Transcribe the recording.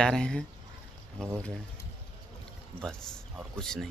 जा रहे हैं और बस, और कुछ नहीं।